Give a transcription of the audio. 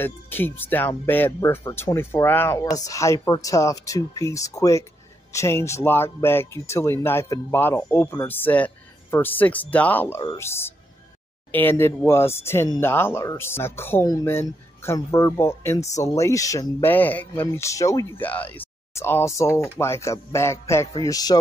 It keeps down bad breath for 24 hours. Hyper tough two-piece quick change lockback utility knife and bottle opener set for $6. And it was $10. A Coleman convertible insulation bag. Let me show you guys. It's also like a backpack for your show.